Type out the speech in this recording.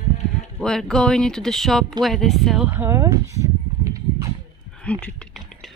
We're going into the shop where they sell herbs.